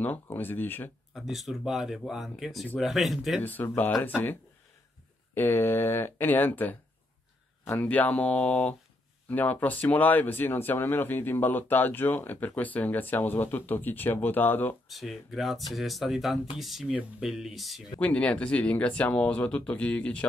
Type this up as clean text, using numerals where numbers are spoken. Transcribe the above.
Come si dice? A disturbare anche, sicuramente. Disturbare, sì. E niente, andiamo al prossimo live. Sì, non siamo nemmeno finiti in ballottaggio e per questo ringraziamo soprattutto chi ci ha votato. Sì, grazie, siete stati tantissimi e bellissimi. Quindi niente, sì, ringraziamo soprattutto chi ci ha